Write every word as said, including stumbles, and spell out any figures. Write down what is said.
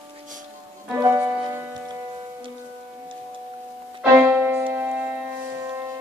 (no speech)